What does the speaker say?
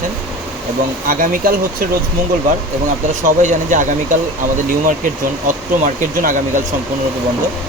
এবং আগামীকাল হচ্ছে রোজ মঙ্গলবার, এবং আপনারা সবাই জানেন যে আগামীকাল আমাদের new market zone, অত্র মার্কেট জোন আগামীকাল সম্পূর্ণরূপে বন্ধ।